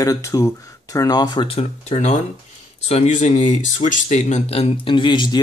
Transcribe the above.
Get it to turn off or to turn on. So I'm using a switch statement, and in VHDL